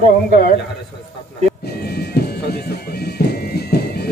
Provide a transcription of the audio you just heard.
Home guard. यहाँर संस्थापना 6 December.